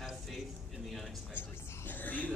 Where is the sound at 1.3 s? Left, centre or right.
Left.